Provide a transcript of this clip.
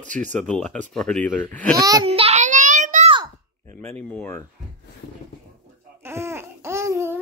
She said the last part either. And many more. And many more.